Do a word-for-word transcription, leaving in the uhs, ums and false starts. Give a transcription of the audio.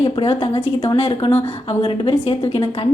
எப்படியாவது தங்கச்சிக்கு துணை இருக்கணும், அவங்க ரெண்டு பேரும் சேர்த்து வைக்கணும். கண்.